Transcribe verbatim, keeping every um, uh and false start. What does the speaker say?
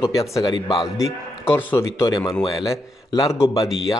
Piazza Garibaldi, Corso Vittorio Emanuele, Largo Badia.